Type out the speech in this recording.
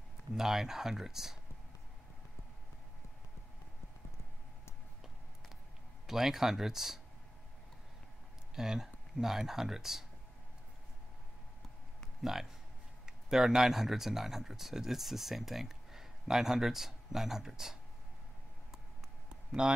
9 hundredths. Blank hundredths and 9 hundredths. 9. There are 9 hundredths and 9 hundredths. It's the same thing. 9 hundredths, 9 hundredths. 9.